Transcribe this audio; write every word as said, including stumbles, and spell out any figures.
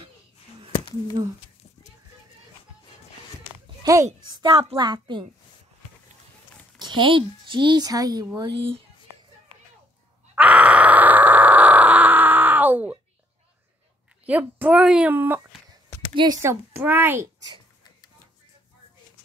No. Hey, stop laughing. Okay, jeez, Huggy Wuggy. Ow! You're burning. You're so bright.